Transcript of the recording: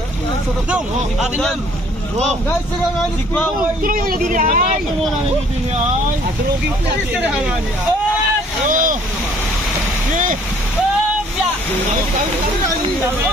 Dong, atin yan. Guys, sila nga ni Tuloy na diri ay. Muna ninyo din ay. Droging po. Sila nga ni. Oh! Oh! Yeah. Oh! Yeah.